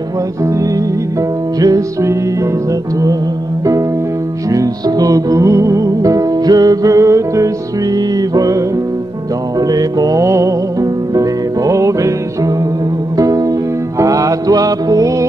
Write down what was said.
Voici, je suis à toi. Jusqu'au bout, je veux te suivre dans les bons, les mauvais jours. À toi pour